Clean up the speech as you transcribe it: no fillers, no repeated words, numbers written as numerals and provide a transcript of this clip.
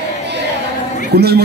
Kunoi.